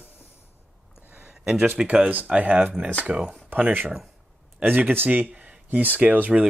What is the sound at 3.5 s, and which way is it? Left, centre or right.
Speech, right.